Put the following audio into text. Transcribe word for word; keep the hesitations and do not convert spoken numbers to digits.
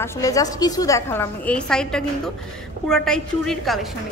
আসলে জাস্ট কিছু দেখালাম। এই সাইডটা কিন্তু পুরোটাই চুড়ির কালেকশন।